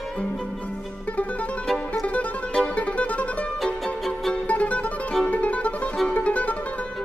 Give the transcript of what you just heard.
(no speech)